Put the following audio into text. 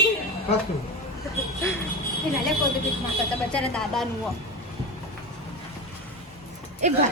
કશું. એ નાલે કોઈ ભીખ માંગતા બચારા દાદાનું હો. એ.